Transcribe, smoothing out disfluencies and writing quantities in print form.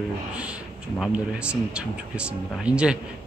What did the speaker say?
좀 마음대로 했으면 참 좋겠습니다. 이제.